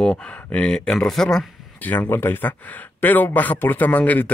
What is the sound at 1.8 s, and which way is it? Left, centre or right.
Speech, left.